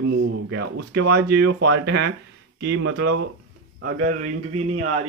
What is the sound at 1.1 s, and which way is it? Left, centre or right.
A man's voice, right.